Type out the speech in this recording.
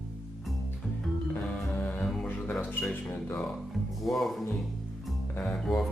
Może teraz przejdźmy do głowni.